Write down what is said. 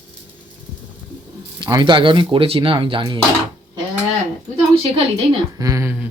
আমি তো আগে অনেক করেছি না, আমি জানি এগুলো। হ্যাঁ, তুই তো আমাকে শেখালি, তাই না? হুম হুম।